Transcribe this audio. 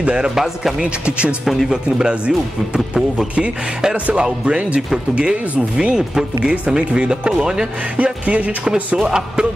Era basicamente o que tinha disponível aqui no Brasil, para o povo aqui, era, sei lá, o brandy português, o vinho português também, que veio da colônia, e aqui a gente começou a produzir.